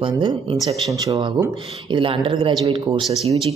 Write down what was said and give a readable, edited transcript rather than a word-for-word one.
வந்து instruction show ஆகும். இதில் under graduate courses, UG.